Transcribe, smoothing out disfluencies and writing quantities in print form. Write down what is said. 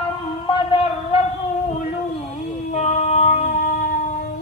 محمدا رسول الله.